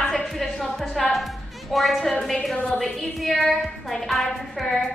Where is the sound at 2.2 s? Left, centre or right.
Centre.